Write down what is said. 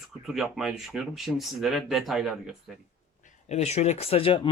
Scooter yapmayı düşünüyorum. Şimdi sizlere detayları göstereyim. Evet, şöyle kısaca.